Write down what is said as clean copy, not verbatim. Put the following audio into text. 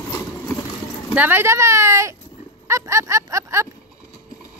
Dawaj, dawaj! Up, up, up, up, up.